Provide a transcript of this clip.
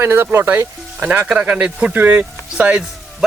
महिन्याचा प्लॉट आहे आणि 11 कांडे आहेत, फुटवे साईज.